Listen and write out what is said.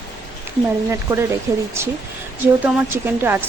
Marinate করে রেখে দিচ্ছি। যেহেতু আমার চিকেনটা আজ